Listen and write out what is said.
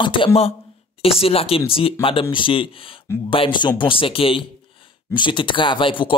Antèman. E se la ke m di, madanm misye bay misye yon bon sèkèy. Misye te travay pou kòb.